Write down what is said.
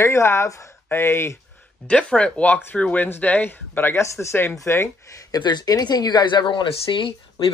There you have a different walkthrough Wednesday, but I guess the same thing. If there's anything you guys ever want to see, leave